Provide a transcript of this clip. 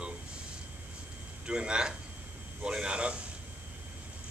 Doing that, welding that up.